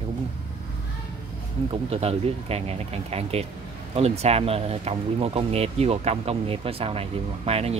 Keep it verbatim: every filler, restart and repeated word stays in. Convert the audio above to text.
Cũng cũng từ từ chứ càng ngày nó càng cạn kiệt. Có linh sam mà trồng quy mô công nghiệp với gò công công nghiệp ở sau này thì mặt mai nó nhiều.